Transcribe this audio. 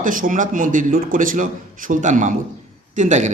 সোমনাথ মন্দির লুট করেছিল সুলতান মাহমুদ। তিন দাগের।